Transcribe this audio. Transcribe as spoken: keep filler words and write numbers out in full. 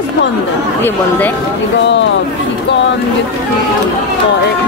싶었는데. 이게 뭔데? 이거 비건 뷰티 이거.